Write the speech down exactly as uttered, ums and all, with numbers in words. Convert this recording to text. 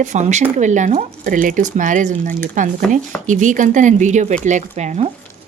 ఫంక్షన్కి వెళ్ళాను, relatives marriage ఉందని చెప్పి. అందుకని ఈ వీక్ అంతా నేను వీడియో పెట్టలేకపోయాను.